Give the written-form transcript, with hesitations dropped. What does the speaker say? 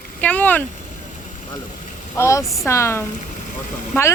কেমন? ভালো। অসাম। ভালো।